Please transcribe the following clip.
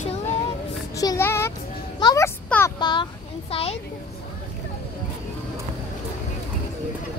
Chillax, chillax. Ma, where's Papa? Inside?